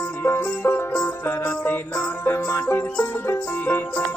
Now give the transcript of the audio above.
দোতারাতে লাল মাটির সুর চেয়েছে।